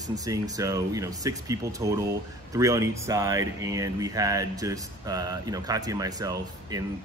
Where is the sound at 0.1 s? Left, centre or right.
Centre.